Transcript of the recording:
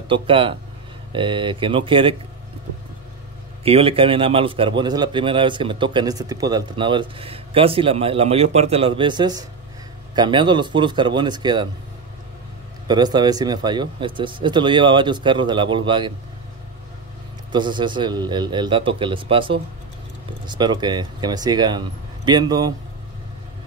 Toca que no quiere que yo le cambie nada más los carbones. Es la primera vez que me toca en este tipo de alternadores. Casi la mayor parte de las veces, cambiando los puros carbones quedan. Pero esta vez sí me falló. Este lo lleva a varios carros de la Volkswagen. Entonces es el dato que les paso. Espero que me sigan viendo.